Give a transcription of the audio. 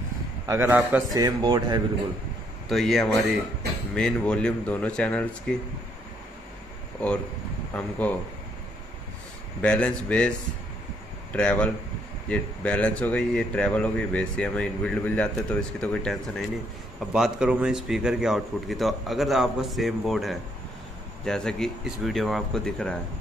अगर आपका same board है बिल्कुल, तो ये हमारी मेन वॉल्यूम दोनों चैनल्स की, और हमको balance base travel, ये बैलेंस हो गई, ये ट्रैवल हो गई, बेस ये हमें इनबिल्ट मिल जाते, तो इसकी तो कोई टेंशन है नहीं। अब बात करूँ मैं स्पीकर के आउटपुट की, तो अगर आपका सेम बोर्ड है जैसा कि इस वीडियो में आपको दिख रहा है।